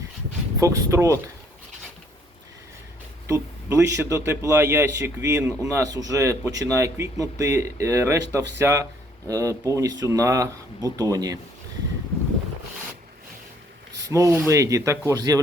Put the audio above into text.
Фокстрот. Тут ближче до тепла ящик, він у нас вже починає квікнути, решта вся повністю на бутоні. Snow Lady також з'являється.